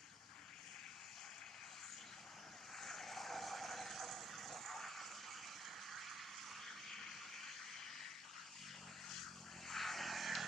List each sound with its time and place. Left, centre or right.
2.8 s vehicle: centre
5.9 s a sound: centre
9.1 s vehicle: centre